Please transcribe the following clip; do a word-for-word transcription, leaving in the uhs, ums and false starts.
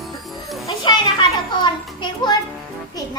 ไม่ใช่นะคะทุกคนพี่พูดผิด.